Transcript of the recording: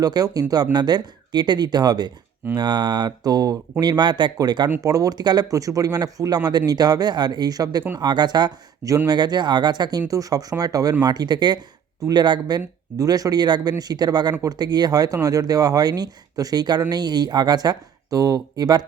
গুলোকেও কিন্তু আপনাদের কেটে দিতে হবে, তো কুঁড়ির মায়া ত্যাগ করে, কারণ পরবর্তীকালে প্রচুর পরিমাণে ফুল আমাদের নিতে হবে। আর এই সব দেখুন আগাছা জন্মে গেছে, আগাছা কিন্তু সবসময় টবের মাটি থেকে তুলে রাখবেন, দূরে সরিয়ে রাখবেন। শীতের বাগান করতে গিয়ে হয়তো নজর দেওয়া হয়নি, তো সেই কারণেই এই আগাছা। তো এবার।